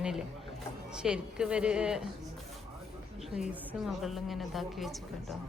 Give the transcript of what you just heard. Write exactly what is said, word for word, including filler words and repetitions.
ശരിക്കും ഇവര് റൈസ് മുകളിൽ ഇങ്ങനെ ഇതാക്കി വെച്ചിട്ടോ.